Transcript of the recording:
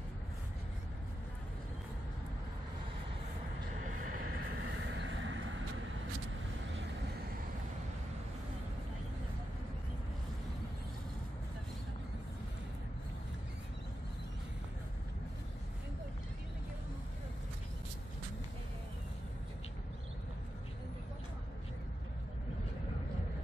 (no speech)